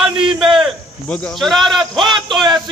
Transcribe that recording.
में शरारत हो तो ऐसी।